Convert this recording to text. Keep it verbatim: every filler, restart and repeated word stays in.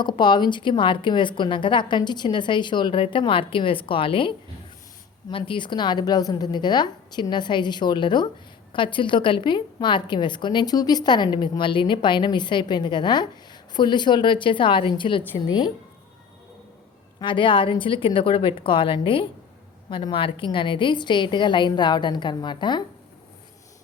ఒక పావు ఇంచుకి మార్కింగ్ వేసుకున్నాం కదా, అక్కడి నుంచి చిన్న సైజ్ షోల్డర్ అయితే మార్కింగ్ వేసుకోవాలి. మనం తీసుకున్న ఆది బ్లౌజ్ ఉంటుంది కదా, చిన్న సైజు షోల్డరు ఖర్చులతో కలిపి మార్కింగ్ వేసుకో. నేను చూపిస్తానండి మీకు మళ్ళీ, పైన మిస్ అయిపోయింది కదా. ఫుల్ షోల్డర్ వచ్చేసి ఆరు ఇంచులు వచ్చింది. అదే ఆరు ఇంచులు కింద కూడా పెట్టుకోవాలండి మన మార్కింగ్ అనేది స్ట్రైట్గా లైన్ రావడానికి అనమాట.